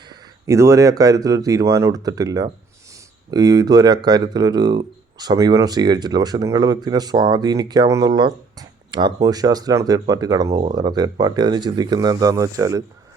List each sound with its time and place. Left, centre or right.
0.4 s speech: centre